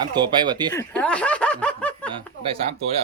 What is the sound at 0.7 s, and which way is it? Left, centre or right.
Speech, centre.